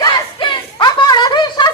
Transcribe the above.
অপরাধীর।